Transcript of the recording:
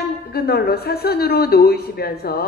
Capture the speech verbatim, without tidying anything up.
diagonal로 사선으로 놓으시면서.